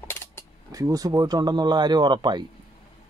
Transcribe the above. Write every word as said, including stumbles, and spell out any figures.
Fuse പോയിട്ടുണ്ടെന്നുള്ള കാര്യം ഉറപ്പായി.